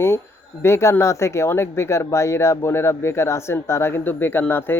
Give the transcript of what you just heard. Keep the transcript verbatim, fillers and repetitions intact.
বেকার না থেকে, অনেক বেকার ভাইয়েরা বোনেরা বেকার আছেন, তারা কিন্তু বেকার না থেকে।